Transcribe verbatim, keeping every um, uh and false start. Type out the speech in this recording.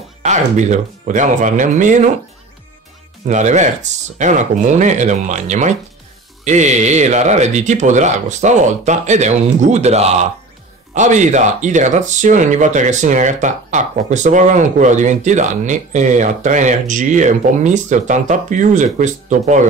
Arbitro, potevamo farne a meno. La reverse è una comune ed è un Magnemite. E la rara è di tipo drago stavolta ed è un Goodra. Abilità idratazione, ogni volta che assegni una carta acqua a questo Pokémon cura di venti danni e ha tre energie un po' miste, ottanta più. Se questo Pokémon